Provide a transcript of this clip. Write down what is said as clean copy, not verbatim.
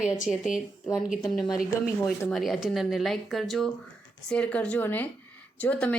છીએ તે વાનગી તમને મારી ગમી હોય તો મારી આ ચેનલને લાઈક કરજો, શેર કરજો અને જો તમે